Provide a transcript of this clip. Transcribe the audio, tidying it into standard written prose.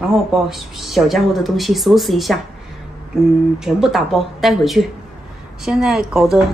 然后把小家伙的东西收拾一下，全部打包带回去。现在搞得。